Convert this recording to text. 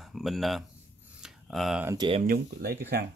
Mình anh chị em nhúng lấy cái khăn.